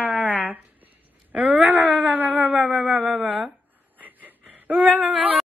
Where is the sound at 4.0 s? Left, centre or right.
Right.